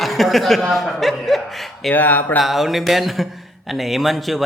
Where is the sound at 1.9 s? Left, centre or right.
Left.